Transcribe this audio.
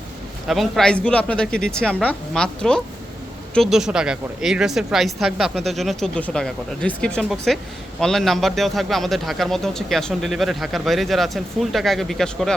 এবং প্রাইসগুলো আপনাদেরকে দিচ্ছি আমরা মাত্র 1400 টাকা করে। এই ড্রেসের প্রাইস থাকবে আপনাদের জন্য 1400 টাকা করে। ডিসক্রিপশন বক্সে অনলাইন নাম্বার দেওয়া থাকবে। আমাদের ঢাকার মধ্যে হচ্ছে cash on delivery, ঢাকার বাইরে যারা আছেন ফুল টাকা আগে বিকাশ করে।